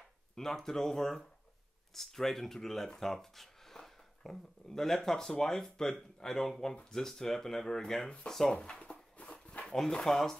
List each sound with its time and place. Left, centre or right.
0.4 s speech: centre
8.5 s a sound: left
9.8 s speech: centre